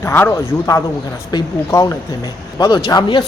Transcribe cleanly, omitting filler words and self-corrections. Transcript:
ဒါကတော့အရိုးသားဆုံးဝန်ခံတာစပိန်ပိုကောင်းတဲ့အသင်းပဲ။ဘာလို့ဂျာမနီရဲ့